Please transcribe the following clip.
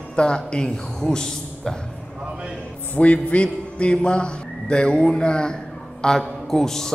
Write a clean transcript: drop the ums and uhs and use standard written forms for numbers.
Injusta. Fui víctima de una acusación.